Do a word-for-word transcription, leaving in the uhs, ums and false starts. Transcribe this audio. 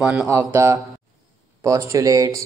One of the postulates.